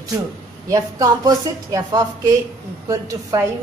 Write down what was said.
2. F composite f of k equal to 5.